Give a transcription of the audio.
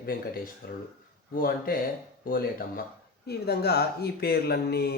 వెంకటేశ్వరులు, ఓ అంటే ఓలేటమ్మ. ఈ విధంగా ఈ పేర్లన్నీ.